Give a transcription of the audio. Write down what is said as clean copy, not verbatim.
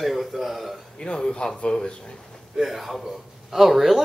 With You know who Hop Vo is, right? Yeah, Hoppo. Oh, really?